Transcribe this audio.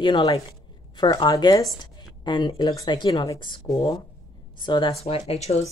You know, like for August, and it looks like, you know, like school. So that's why I chose.